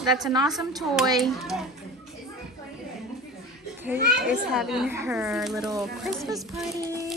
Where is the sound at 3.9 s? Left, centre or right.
Right.